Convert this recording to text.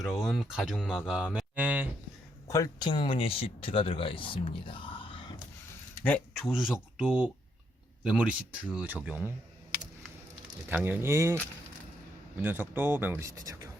들어온 가죽 마감에 퀄팅 무늬 시트가 들어가 있습니다. 네, 조수석도 메모리 시트 적용. 네, 당연히 운전석도 메모리 시트 적용.